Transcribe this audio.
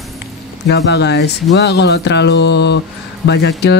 Gak apa guys, gua kalau terlalu banyak kill.